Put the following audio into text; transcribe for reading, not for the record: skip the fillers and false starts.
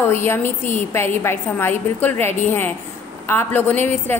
Yummy सी peri bytes हमारी बिल्कुल ready हैं। आप लोगों ने भी इस